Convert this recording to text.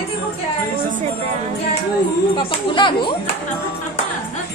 पापा बुला लो।